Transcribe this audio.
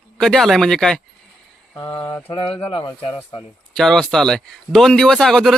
कधी आलाय म्हणजे काय? थोडा वेळ झाला आम्हाला, 4 वाजता आलो. 4 वाजता आलाय. 2 दिवस अगोदर.